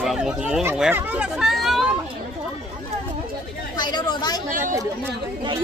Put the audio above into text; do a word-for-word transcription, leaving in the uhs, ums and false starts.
Không muốn không ép. Thầy đâu rồi bay?